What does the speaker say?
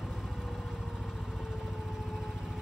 (no speech)